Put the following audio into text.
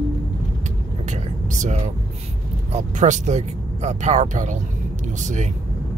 Okay, so I'll press the power pedal. You'll see.